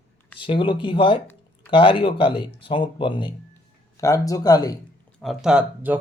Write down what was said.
সেগুলো কি হয়? কার্যকালে সমুৎপন্নে, কার্যকালে অর্থাৎ।